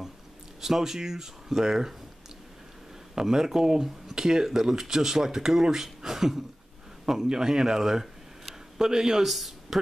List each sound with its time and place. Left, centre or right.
0.6 s speech: centre
3.2 s speech: centre
9.3 s speech: centre